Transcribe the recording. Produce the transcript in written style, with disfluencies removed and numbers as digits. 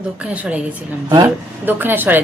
দক্ষিণেশ্বরে গেছিলাম। হ্যাঁ? দক্ষিণেশ্বরে।